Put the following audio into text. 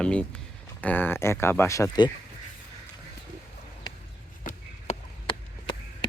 আমি একা বাসাতে।